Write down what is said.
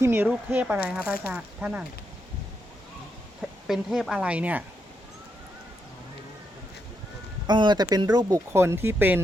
ที่มีรูปเทพอะไรครับพระอาจารย์ท่านน่ะ เป็นเทพอะไรเนี่ย เออแต่เป็นรูปบุคคลที่เป็น